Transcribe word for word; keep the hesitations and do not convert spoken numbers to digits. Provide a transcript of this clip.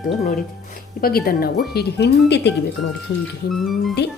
ಇದು ನೋಡಿ, ಇವಾಗ ಇದನ್ನು ನಾವು ಹೀಗೆ ಹಿಂಡಿ ತೆಗಿಬೇಕು ನೋಡಿ, ಹೀಗೆ ಹಿಂಡಿ.